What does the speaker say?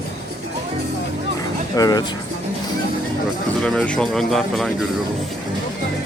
Evet. Evet, Kızılelma'yı şu an önden falan görüyoruz.